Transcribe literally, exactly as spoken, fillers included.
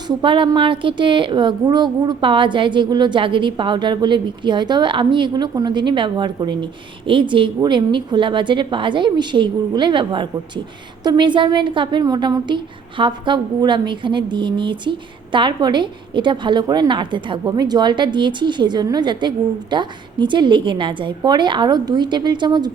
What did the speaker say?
Super মার্কেটে গুঁড়ো গুড় পাওয়া যায়, যেগুলো জাগেরি পাউডার বলে বিক্রি হয়, তবে আমি এগুলো কোনো দিনই ব্যবহার করিনি। এই যে গুড় এমনি খোলা বাজারে পাওয়া যায়, আমি সেই গুড়গুলোই ব্যবহার করছি। তো মেজারমেন্ট কাপের মোটামুটি হাফ কাপ গুড় আমি এখানে দিয়ে নিয়েছি। তারপরে এটা ভালো করে নাড়তে থাকবো। আমি জলটা দিয়েছি সেজন্য যাতে গুড়টা নিচে লেগে না যায়। পরে আরও দুই টেবিল চামচ।